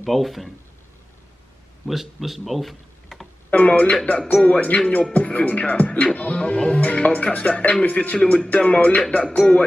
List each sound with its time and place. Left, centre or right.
0.0 s speech: centre
1.9 s speech: centre
3.4 s speech: left
4.4 s music: left